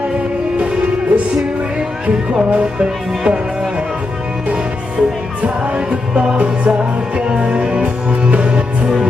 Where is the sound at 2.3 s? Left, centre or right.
Right.